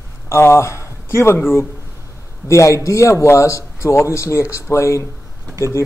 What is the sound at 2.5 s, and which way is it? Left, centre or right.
A man's voice, left.